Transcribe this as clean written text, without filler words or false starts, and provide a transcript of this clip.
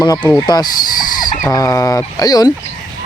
Mga prutas. At ayun.